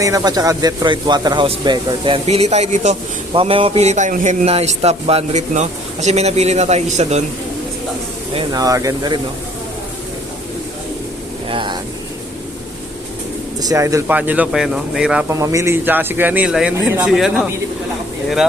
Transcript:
Kanina pa tsaka Detroit Waterhouse Becker. Ayan, pili tayo dito. Mamaya mapili tayong hen na stop ban rip, no? Kasi may napili na tayo isa doon. Ayan, nakaganda rin, no? Ayan. Ito si Idol Panelo pa yun, no? Nahirapan mamili. Tsaka si Kuya Neil, ayun din si ano. Nahirapan.